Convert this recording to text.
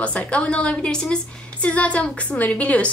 Basarak abone olabilirsiniz. Siz zaten bu kısımları biliyorsunuz.